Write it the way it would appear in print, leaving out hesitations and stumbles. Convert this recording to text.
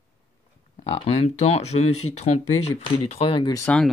Ah, en même temps, je me suis trompé, j'ai pris du 3,5.